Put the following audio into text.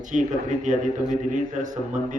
एकत्रित यादी तुम्ही दिली तर संबंधित.